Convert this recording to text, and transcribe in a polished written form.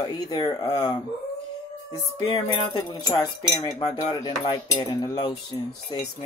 Either the spearmint, I don't think we can try spearmint. My daughter didn't like that in the lotion. She said it